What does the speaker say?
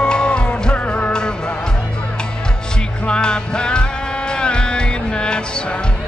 Her to ride. She climbed high in that side.